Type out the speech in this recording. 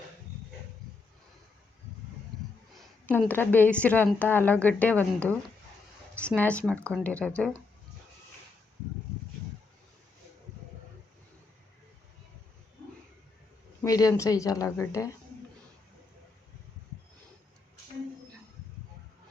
ನಂತರ ಬೇಯಿಸಿರೋಂಥ ಆಲೂಗಡ್ಡೆ ಒಂದು ಸ್ಮ್ಯಾಶ್ ಮಾಡ್ಕೊಂಡಿರೋದು. ಮೀಡಿಯಮ್ ಸೈಜ್ ಆಲೂಗಡ್ಡೆ.